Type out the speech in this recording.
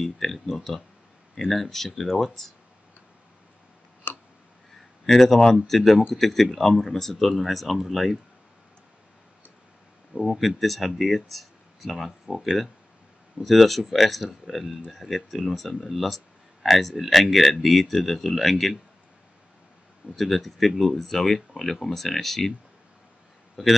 تالت نقطة هنا بالشكل دوت. هنا طبعا تبدأ ممكن تكتب الأمر، مثلا تقول له أنا عايز أمر line، وممكن تسحب ديت تطلع معاك فوق كده، وتقدر تشوف آخر الحاجات، تقول له مثلا ال last عايز ال angle قد إيه، تقدر تقول له angle وتبدأ تكتب له الزاوية وليكن مثلا 20. فكده.